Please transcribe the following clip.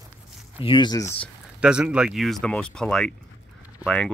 Doesn't like use the most polite language.